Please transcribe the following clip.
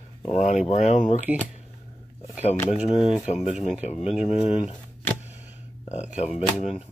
Ronnie Brown, rookie. Kelvin Benjamin, Kelvin Benjamin, Kelvin Benjamin. Kelvin Benjamin.